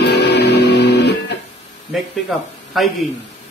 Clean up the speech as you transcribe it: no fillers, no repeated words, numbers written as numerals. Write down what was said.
Neck pickup, high gain.